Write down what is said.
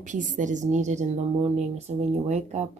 Peace that is needed in the morning. So when you wake up,